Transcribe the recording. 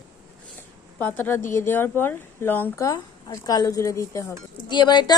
পাতাটা দিয়ে দেওয়ার পর লঙ্কা আর কালো জিরে দিতে হবে। দিয়ে এবার এটা।